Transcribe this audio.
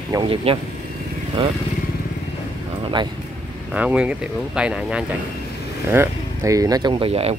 Nhộn nhịp nha. Đó. Đó, đây. Đó, nguyên cái tiểu tây này nha anh chị. Đó. Thì nói chung bây giờ em.